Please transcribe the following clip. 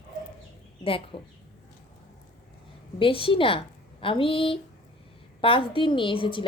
দেখো, বেশি না, আমি 5 দিন নিয়ে এসেছিলাম।